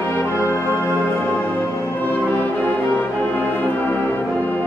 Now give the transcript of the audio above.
(no speech)